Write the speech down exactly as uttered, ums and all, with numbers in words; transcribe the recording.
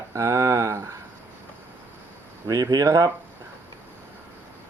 อ่า V P นะครับ